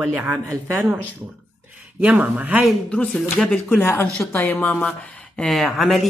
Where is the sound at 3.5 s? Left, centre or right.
Left.